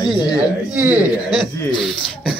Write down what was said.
Yeah.